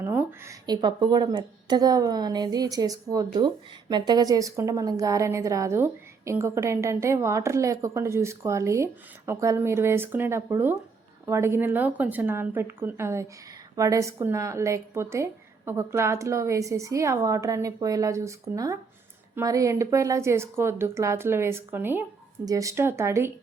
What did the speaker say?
ఈ పప్పు కూడా మెత్తగా అనేది చేసుకోవద్దు. మెత్తగా చేసుకుంటే మనకు గారె అనేది రాదు. ఇంకొకటి ఏంటంటే వాటర్ లేకోకుండా చూసుకోవాలి. ఒకవేళ మీరు వేసుకునేటప్పుడు వడగిన్నెలో కొంచెం వడేసుకున్న, లేకపోతే ఒక క్లాత్లో వేసేసి ఆ వాటర్ అన్నీ పోయేలా చూసుకున్నా, మరి ఎండిపోయేలా చేసుకోవద్దు. క్లాత్లో వేసుకొని జస్ట్ ఆ తడి.